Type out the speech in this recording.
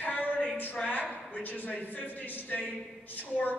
ParityTrack, which is a 50-state score.